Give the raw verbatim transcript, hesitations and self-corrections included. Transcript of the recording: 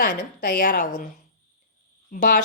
തയ്യാറാവുന്നു. ഭാഷ.